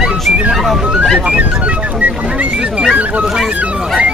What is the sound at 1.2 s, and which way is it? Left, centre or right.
Speech, right.